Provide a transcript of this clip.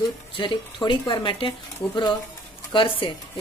દૂધ જરીક થોડીક વાર માટે ઉભરો કરશે.